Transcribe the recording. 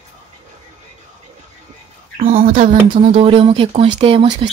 もう多分その同僚も結婚して、もしかし